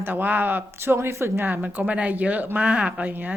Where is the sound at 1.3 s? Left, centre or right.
Right.